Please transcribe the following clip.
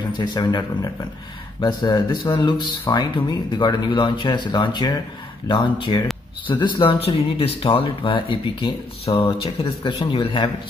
Say 7.1.1. But this one looks fine to me. They got a new launcher as a launcher. So this launcher, you need to install it via APK. So check the description, you will have it.